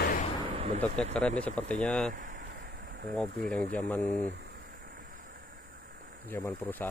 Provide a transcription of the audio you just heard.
Bentuknya keren nih, sepertinya mobil yang zaman perusahaan.